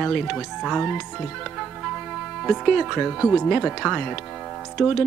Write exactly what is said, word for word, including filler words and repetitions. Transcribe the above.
Into a sound sleep. The Scarecrow, who was never tired, stood and